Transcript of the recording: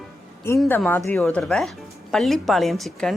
இந்த மாதிரி ஒரு தடவை பள்ளிப்பாளையம் சிக்கன்.